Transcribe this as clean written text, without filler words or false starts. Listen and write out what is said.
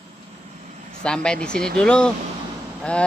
Sampai di sini dulu.